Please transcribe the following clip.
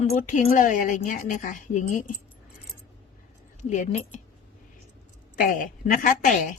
ำรุดทิ้งเลยอะไรเงี้ยเนี่ยค่ะ อย่างนี้ เหรียญนี้ แต่นะคะ แต่